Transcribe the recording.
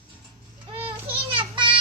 Sina.